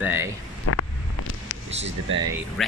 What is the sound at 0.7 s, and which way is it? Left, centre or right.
Vehicle, left.